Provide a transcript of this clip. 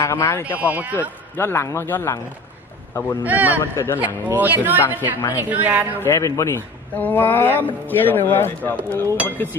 າກັນມານີ້ เจ้าของวันเกิดย้อนหลังเนาะ ย้อนหลัง ป้าบุญมาวันเกิดย้อนหลัง นี่เพิ่นสั่งเค้กมาให้ ทีมงาน แกะเป็นบ่นี่? จั่งว่ามันแกะได้ไหมวะ โอ้ มันคือสี